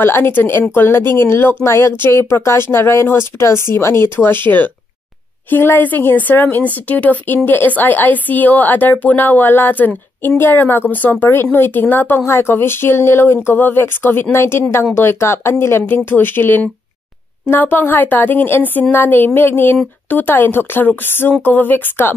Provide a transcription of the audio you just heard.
A ni chun enkawlna dingin Lok Nayak Jai Prakash Narayan Hospital siem a ni thu a hril. Hieng lai zing hin Serum Institute of India, SII CEO Adar Poonawalla chun India rama kum 18 hnuoi tieng naupanghai Covishield ni loin Covovax COVID-19 dangdawi kap an ni lem ding thu hrilin, naupanghai ta dingin ensinna nei mek niin tuta inthok thla 6 sung Covovax kap.